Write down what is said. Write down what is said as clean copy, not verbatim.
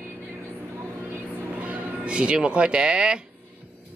40も超えて。